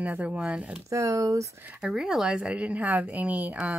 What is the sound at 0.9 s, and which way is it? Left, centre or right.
Speech, right.